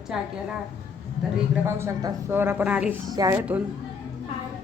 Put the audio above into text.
चहा केला. तर इकडे पाहू शकता, स्वरा पण आली शाळेतून.